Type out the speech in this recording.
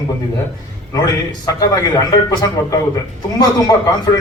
ಬಂದಿದೆ ನೋಡಿ, ಸಖತ್ತಾಗಿದೆ. 100% ವರ್ಕ್ ಆಗುತ್ತೆ. ತುಂಬಾ ತುಂಬಾ ಕಾನ್ಫಿಡೆಂಟ್.